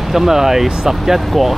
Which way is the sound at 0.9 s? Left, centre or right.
Centre.